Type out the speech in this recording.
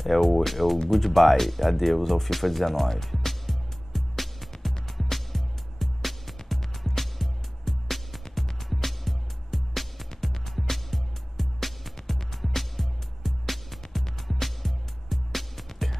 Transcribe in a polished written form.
É o goodbye, adeus ao FIFA 19.